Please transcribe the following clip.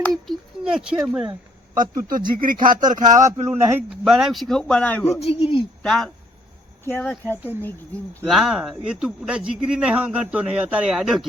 નાખશે હમણાં. પણ તું તો જીગરી ખાતર ખાવા પેલું નહીં બનાવ્યું, શીખવું બનાવ્યું. જીગરી. તાર કેવા ખાતર નહીં કીધું. હા, એ તું પૂરા જીગરી નહીં હંગરતો નહીં અત્યારે આડો.